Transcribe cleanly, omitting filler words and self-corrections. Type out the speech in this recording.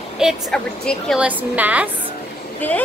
It's a ridiculous mess. This